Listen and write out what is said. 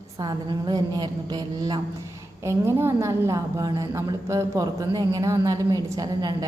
സാധനങ്ങൾ തന്നെയായിരുന്നു കേട്ടോ എല്ലാം. എങ്ങനെ വന്നാലും ലാഭമാണ്. നമ്മളിപ്പോൾ പുറത്തുനിന്ന് എങ്ങനെ വന്നാലും മേടിച്ചാലും.